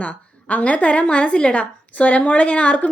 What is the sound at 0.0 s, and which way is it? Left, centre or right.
A woman's voice, left.